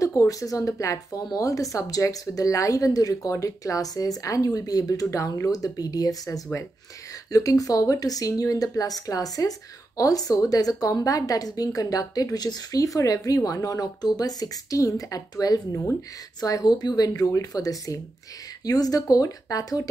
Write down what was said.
The courses on the platform, all the subjects with the live and the recorded classes, and you will be able to download the PDFs as well. Looking forward to seeing you in the Plus classes. Also, there's a combat that is being conducted which is free for everyone on October 16th at 12 noon. So I hope you've enrolled for the same. Use the code Patho.